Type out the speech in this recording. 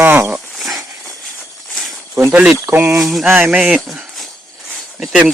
ผลผลิตคงได้ไม่เต็ม